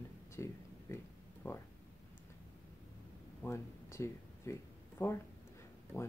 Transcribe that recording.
2, 3, 4. 1, 2, 3, 4. 1.